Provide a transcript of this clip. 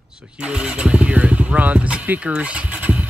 So here we're gonna hear it run the speakers.